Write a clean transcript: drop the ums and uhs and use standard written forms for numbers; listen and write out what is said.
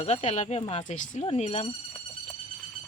Tilapia মাছ এসেছিলো, নিলাম।